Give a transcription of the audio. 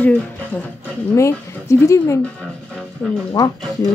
Me, the video man.